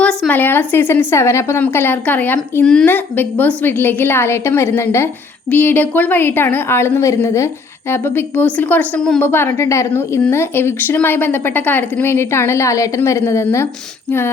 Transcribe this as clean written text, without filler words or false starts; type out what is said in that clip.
Boss Malayalam season 7. അപ്പോൾ നമുക്ക് എല്ലാവർക്കും അറിയാം, ഇന്ന് ബിഗ് ബോസ് വീട്ടിലേക്ക് ലാലേട്ടൻ വരുന്നുണ്ട്. വീഡിയോ കോൾ വഴിയിട്ടാണ് ആളിന്ന് വരുന്നത്. അപ്പോൾ ബിഗ് ബോസിൽ കുറച്ച് മുമ്പ് പറഞ്ഞിട്ടുണ്ടായിരുന്നു, ഇന്ന് എവിക്ഷനുമായി ബന്ധപ്പെട്ട കാര്യത്തിന് വേണ്ടിയിട്ടാണ് ലാലേട്ടൻ വരുന്നതെന്ന്.